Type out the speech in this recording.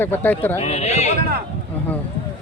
ಬರ್ತಾ ಇರ್ತಾರ? ಹಾಂ.